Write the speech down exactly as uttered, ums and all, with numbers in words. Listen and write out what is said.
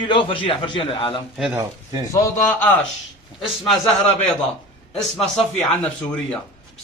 له فرجينا فرجينا للعالم. هذا هو. صودا آش، اسمها زهرة بيضاء، اسمها صفية عنا بسوريا.